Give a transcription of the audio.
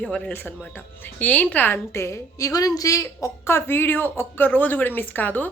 ఎవరు తెలుసు అనమాట. ఏంట్రా అంటే ఈ గురించి ఒక్క వీడియో ఒక్క రోజు కూడా మిస్ కాదు.